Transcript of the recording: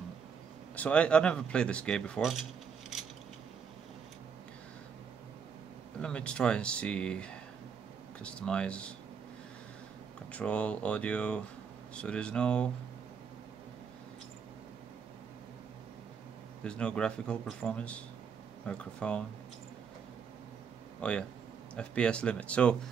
So I never played this game before. Let me try and see. Customize, control, audio. So there's no graphical performance, microphone. Oh yeah, FPS limit. So